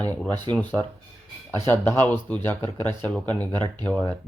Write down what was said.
राशीनुसार अशा 10 वस्तू ज्या कर्क राशीच्या लोकांनी घरात ठेवाव्यात.